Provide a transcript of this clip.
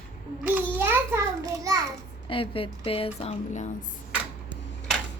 Beyaz ambulans. Evet, beyaz ambulans.